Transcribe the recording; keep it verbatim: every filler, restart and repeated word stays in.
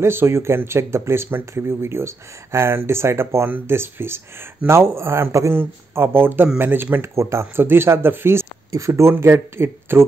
So you can check the placement review videos and decide upon this fees. Now I'm talking about the management quota. So these are the fees. If you don't get it through